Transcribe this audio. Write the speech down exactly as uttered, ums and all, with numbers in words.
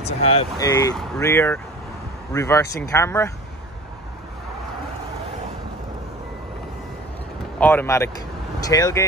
To have a rear reversing camera, automatic tailgate.